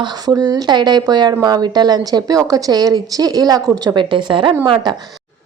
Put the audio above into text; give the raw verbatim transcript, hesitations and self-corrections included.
Full tired అయిపోయాడు మా విఠల్ అని చెప్పి ఒక చైర్ ఇచ్చి ఇలా కూర్చోపెట్టేశారు అనమాట.